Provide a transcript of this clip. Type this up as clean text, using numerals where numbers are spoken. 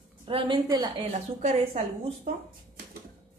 Realmente el azúcar es al gusto.